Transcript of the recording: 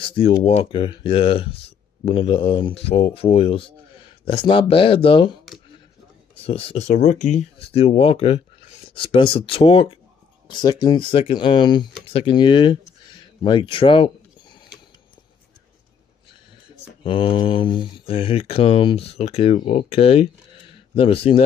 Steele Walker, yeah, one of the foils. That's not bad though. So it's a rookie, Steele Walker. Spencer Torque, second year. Mike Trout. And here comes, okay. Never seen that.